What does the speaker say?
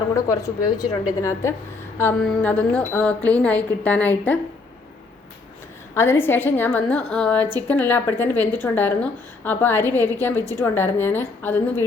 കൂടെ കുറച്ച് ഉപയോഗിച്ചിട്ടുണ്ട് ഇതിനകത്ത്, അതൊന്ന് ക്ലീനായി കിട്ടാനായിട്ട്. അതിനുശേഷം ഞാൻ വന്ന് ചിക്കനെല്ലാം അപ്പോഴത്തേന് വെന്തിട്ടുണ്ടായിരുന്നു. അപ്പോൾ അരി വേവിക്കാൻ വെച്ചിട്ടുണ്ടായിരുന്നു ഞാൻ. അതൊന്ന്.